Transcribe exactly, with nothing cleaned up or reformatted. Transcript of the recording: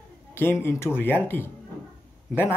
came into reality. Then